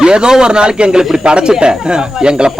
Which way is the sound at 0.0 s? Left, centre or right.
Right.